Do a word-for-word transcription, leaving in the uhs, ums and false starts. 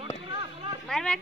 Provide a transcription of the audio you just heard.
মারবে।